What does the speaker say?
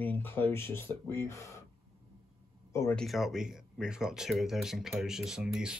The enclosures that we've already got, we've got two of those enclosures, and these